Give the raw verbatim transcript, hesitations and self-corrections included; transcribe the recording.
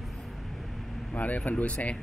Và đây là phần đuôi xe.